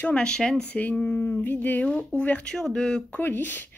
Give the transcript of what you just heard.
Sur ma chaîne, c'est une vidéo ouverture de colis.